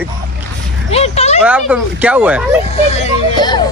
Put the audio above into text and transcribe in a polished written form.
और आपको क्या हुआ है?